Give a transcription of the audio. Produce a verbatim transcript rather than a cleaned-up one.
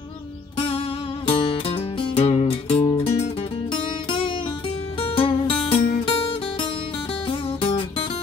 (no speech)